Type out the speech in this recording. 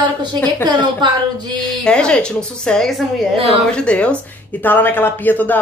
Hora que eu cheguei, porque eu não paro de... É, gente, não sossega essa mulher, pelo amor de Deus. E tá lá naquela pia toda